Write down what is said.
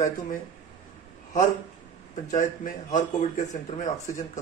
पंचायतों में, हर पंचायत में, हर Covid care centre में ऑक्सीजन।